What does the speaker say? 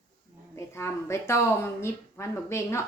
ไปทำใบตองหยิบพันบักเบงเนาะ